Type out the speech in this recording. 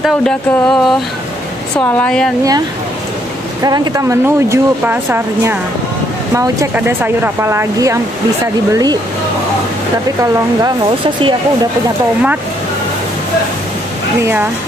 Kita udah ke swalayannya. Sekarang kita menuju pasarnya. Mau cek ada sayur apa lagi yang bisa dibeli. Tapi kalau enggak, nggak usah sih, aku udah punya tomat. Nih ya.